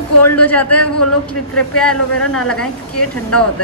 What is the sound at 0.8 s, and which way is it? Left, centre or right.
Speech, left.